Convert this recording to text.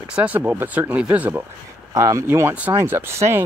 Accessible, but certainly visible. You want signs up saying